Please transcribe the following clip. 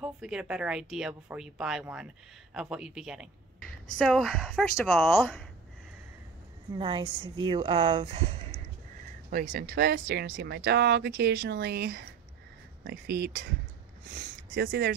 Hopefully get a better idea before you buy one of what you'd be getting. So first of all, nice view of Waste and Twist. You're gonna see my dog occasionally, my feet. So you'll see there's